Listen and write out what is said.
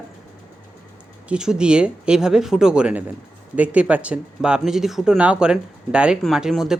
কিছু দিয়ে এইভাবে ফুটো করে নেবেন, দেখতেই পাচ্ছেন। বা আপনি যদি ফুটো নাও করেন, ডাইরেক্ট মাটির মধ্যে।